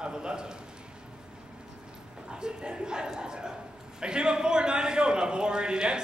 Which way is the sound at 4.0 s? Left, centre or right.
Right.